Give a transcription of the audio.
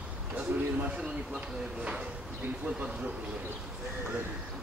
Сейчас уже и машина неплохая, блядь, и телефон поджег, блядь.